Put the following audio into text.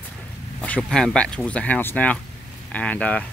I shall pan back towards the house now and